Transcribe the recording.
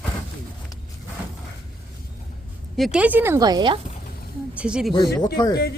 이거 깨지는 거예요? 재질이 뭐예요? 모터에.